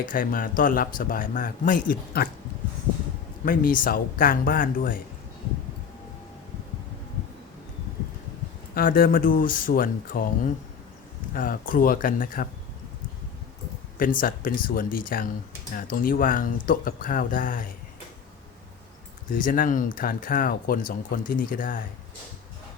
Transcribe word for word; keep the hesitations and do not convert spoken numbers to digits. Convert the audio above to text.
ใครมาต้อนรับสบายมาก ไม่อึดอัด ไม่มีเสากลางบ้านด้วย เดินมาดูส่วนของ อครัวกันนะครับ เป็นสัดเป็นส่วนดีจัง ตรงนี้วางโต๊ะกับข้าวได้ หรือจะนั่งทานข้าวคนสองคนที่นี่ก็ได้